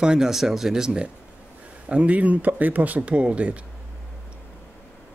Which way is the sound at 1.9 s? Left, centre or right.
Right.